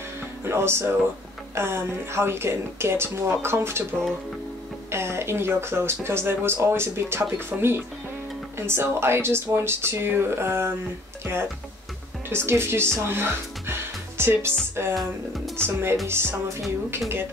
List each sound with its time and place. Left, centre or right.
0.5 s speech: right
4.9 s speech: right
12.3 s speech: right
15.0 s speech: centre
15.5 s speech: right